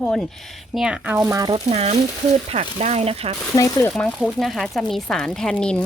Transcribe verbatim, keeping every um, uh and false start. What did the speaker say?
คนเนี่ยเอามารดน้ำพืชผักได้นะคะ ในเปลือกมังคุดนะคะ จะมีสารแทนนิน